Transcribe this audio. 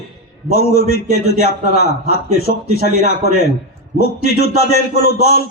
বঙ্গবীরকে যদি আপনারা হাতকে শক্তিশালী না করেন, মুক্তিযোদ্ধাদের কোনো দল।